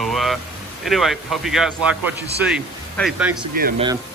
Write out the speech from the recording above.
Anyway, hope you guys like what you see. Hey, thanks again, man.